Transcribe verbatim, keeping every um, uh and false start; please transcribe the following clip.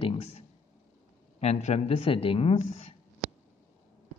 And from the settings,